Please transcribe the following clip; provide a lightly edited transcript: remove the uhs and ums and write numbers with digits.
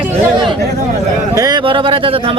हे बरोबर आहे त्याचं, थांबा.